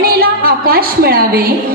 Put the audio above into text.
आकाश मिळावे.